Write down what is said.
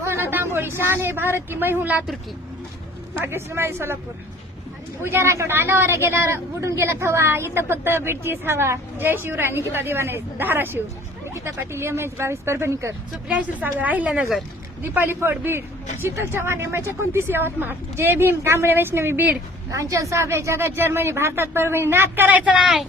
सोना तांबोळी, शान है भारत की, मैं हूँ लातूर की. भाग्यश्री माई, सोलापूर. पूजा राठोड, आला वारा गेला, उडून गेला थवा, इथं फक्त बीडचीच हवा. जय शिवराय. निकिता दिवाने, Dharashiv. Nikita Patil, MH 22, Parbhanikar. Supriya Kshirsagar, Ahilyanagar. Deepali Phad, Beed. Sheetal Chavan, MH 29, Yavatmal. जय भीम. कांबळे वैष्णवी, बीड. कांचन साबळे, जगात जर्मनी, भारतात परभणी, नाद करायचं नाही.